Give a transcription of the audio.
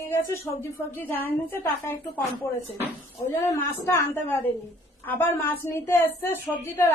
গেছে, সবজি ফবজি যা এনেছে, টাকা একটু কম পড়েছে, ওই জন্য মাছটা আনতে পারেনি। আবার মাছ নিতে এসছে, সবজিটা।